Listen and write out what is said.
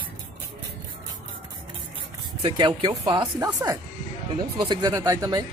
Isso aqui é o que eu faço e dá certo. Entendeu? Se você quiser tentar aí também.